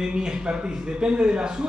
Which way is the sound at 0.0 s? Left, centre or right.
Right.